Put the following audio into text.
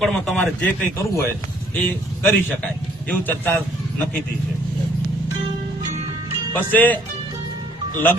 તમારે જે કંઈ કરવું હોય એ કરી શકાય એવું ચર્ચા નક્કી થઈ છે. પછી. લગ્ન.